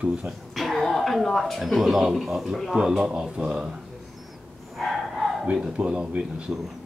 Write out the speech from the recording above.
Tools, right? A lot. A lot. And put a lot of weight. Put a lot of weight also.